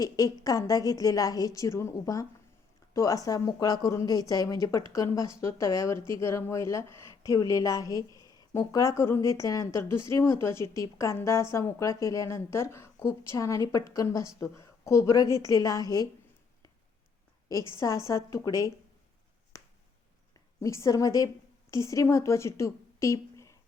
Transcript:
एक कांदा घेतलेला आहे चिरून उभा, तो असा मोकळा करून घ्यायचा आहे, म्हणजे पटकन भाजतो. तव्यावरती गरम व्हायला ठेवलेला आहे. मोकळा करून घेतल्यानंतर दुसरी महत्त्वाची टीप, कांदा असा मोकळा केल्यानंतर खूप छान आणि पटकन भाजतो. खोबरं घेतलेलं आहे एक 6-7 तुकडे मिक्सरमध्ये. तिसरी महत्त्वाची टीप.